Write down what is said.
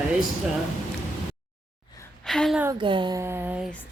Hello guys!